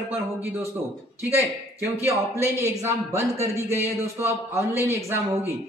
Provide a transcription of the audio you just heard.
पर होगी दोस्तों, ठीक है, क्योंकि ऑफलाइन एग्जाम बंद कर दी गई है दोस्तों, अब ऑनलाइन एग्जाम होगी।